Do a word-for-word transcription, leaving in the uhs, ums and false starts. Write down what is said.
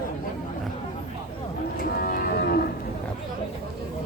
ครับ